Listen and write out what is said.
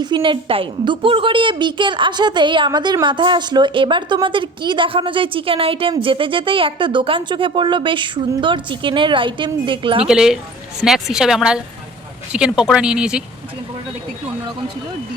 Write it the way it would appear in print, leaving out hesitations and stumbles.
টিফিনের টাইম। দুপুর গড়িয়ে বিকেল আসাতেই আমাদের মাথায় আসলো এবার তোমাদের কি দেখানো যায় চিকেন আইটেম। যেতে যেতেই একটা দোকান চোখে পড়লো, বেশ সুন্দর চিকেনের আইটেম দেখলাম। বিকেলে স্ন্যাক্স হিসাবে আমরা চিকেন পকোড়া নিয়ে নিয়েছি। চিকেন পকোড়াটা দেখতে একটু অন্যরকম ছিল।